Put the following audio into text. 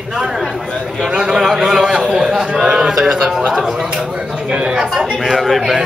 No me lo voy a jugar. A mí me gustaría estar con este porque Mira, Luis, ven.